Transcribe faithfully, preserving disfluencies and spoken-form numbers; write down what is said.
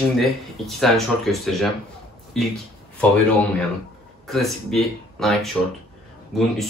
Şimdi iki tane şort göstereceğim. İlk favori olmayanım. Klasik bir Nike şort. Bunun üstü